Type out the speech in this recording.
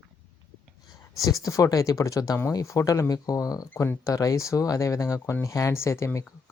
Sixth photo అయితే ఇప్పుడు చూద్దాము. ఈ ఫోటోలో మీకు కొంత రైసు, అదేవిధంగా కొన్ని హ్యాండ్స్ అయితే మీకు.